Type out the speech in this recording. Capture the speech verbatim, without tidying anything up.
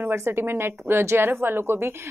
University में net जे R F वालों को भी।